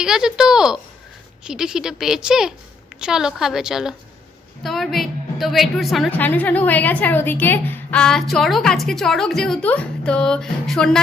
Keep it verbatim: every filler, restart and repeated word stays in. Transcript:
ঠিক আছে তো, খিদে খিদে পেয়েছে, চলো খাবে চলো। তোমার তো বেটুর সানু সানু সানু হয়ে গেছে। আর ওদিকে চড়ক, আজকে চড়ক যেহেতু, তো সন্ধ্যা।